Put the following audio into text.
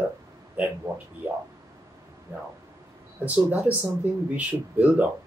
Than what we are now. And so that is something we should build on.